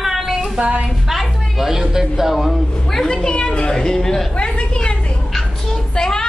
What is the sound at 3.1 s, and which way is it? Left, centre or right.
A woman's voice, left.